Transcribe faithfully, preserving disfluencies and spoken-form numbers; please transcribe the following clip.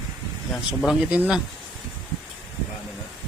Yan, sobrang itim na. Ano na?